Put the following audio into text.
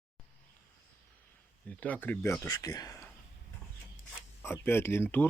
Итак, ребятушки, опять Лінтур.